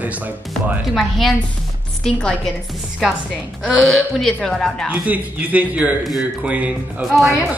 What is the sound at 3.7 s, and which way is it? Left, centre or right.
A woman's voice, centre.